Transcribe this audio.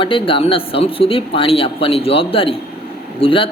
માટે ગામના સંપ સુધી પાણી આપવાની જવાબદારી ગુજરાત.